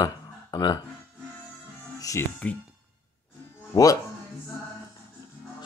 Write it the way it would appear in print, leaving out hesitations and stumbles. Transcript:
Shit, beat. What?